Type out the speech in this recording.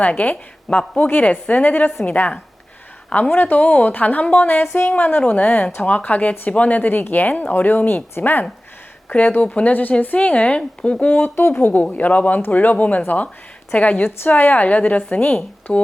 간단하게 맛보기 레슨 해드렸습니다. 아무래도 단 한 번의 스윙만으로는 정확하게 집어내드리기엔 어려움이 있지만 그래도 보내주신 스윙을 보고 또 보고 여러 번 돌려보면서 제가 유추하여 알려드렸으니.